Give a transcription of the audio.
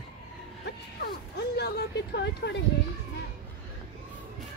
अच्छा, उन लोगों के थोड़े थोड़े हिल्स हैं।